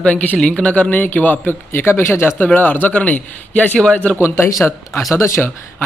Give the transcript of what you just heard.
बँकेशी लिंक न करणे किंवा एकापेक्षा जास्त वेळा अर्ज करणे याशिवाय जर कोणताही सदस्य.